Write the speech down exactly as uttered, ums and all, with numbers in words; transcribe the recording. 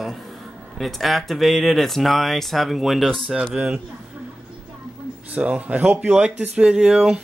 And it's activated. It's nice having Windows seven. So I hope you liked this video.